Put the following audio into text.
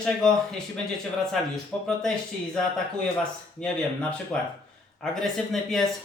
Czego, jeśli będziecie wracali już po proteście i zaatakuje Was, nie wiem, na przykład agresywny pies,